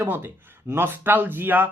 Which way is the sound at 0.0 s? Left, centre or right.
Right.